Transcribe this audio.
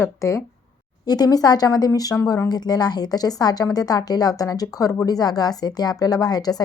शकते. इथे मी साच्यामध्ये मिश्रण भरून घेतलेलं आहे. तसेच साच्यामध्ये ताटली लावताना जी खरबुडी जागा असते ती आपल्याला बाहेरच्या.